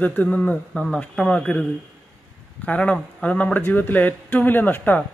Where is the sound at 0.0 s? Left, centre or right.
Left.